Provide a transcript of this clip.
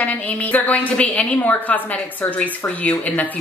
And Amy, is there going to be any more cosmetic surgeries for you in the future?